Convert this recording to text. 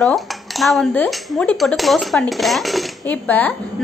நான் வந்து மூடி போட்டு க்ளோஸ் பண்ணிக்கிறேன். இப்போ.